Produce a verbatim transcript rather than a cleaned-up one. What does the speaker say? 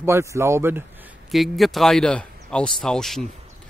Mal Pflaumen gegen Getreide austauschen.